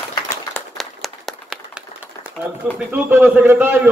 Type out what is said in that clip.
Al sustituto del secretario.